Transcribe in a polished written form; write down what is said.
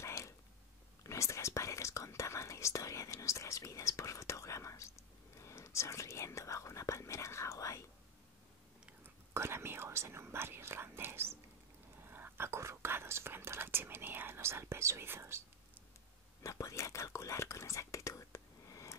Israel. Nuestras paredes contaban la historia de nuestras vidas por fotogramas, sonriendo bajo una palmera en Hawái, con amigos en un bar irlandés, acurrucados frente a una chimenea en los Alpes suizos. No podía calcular con exactitud.